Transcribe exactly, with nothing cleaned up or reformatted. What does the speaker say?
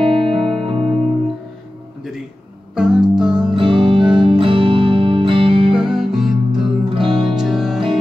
Menjadi pertolonganmu begitu ajaib.